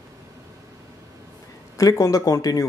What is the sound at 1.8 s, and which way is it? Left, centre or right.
Speech, left.